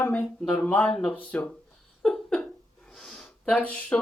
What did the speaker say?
Нормально все. Так що.